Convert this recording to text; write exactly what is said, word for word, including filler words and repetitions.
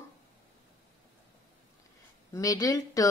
Middle term.